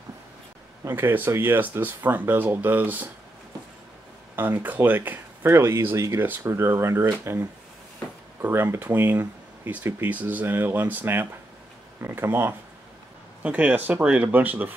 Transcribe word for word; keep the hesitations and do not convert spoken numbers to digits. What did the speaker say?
Okay, so yes, this front bezel does unclick fairly easily. You get a screwdriver under it and go around between these two pieces and it'll unsnap and come off. Okay, I separated a bunch of the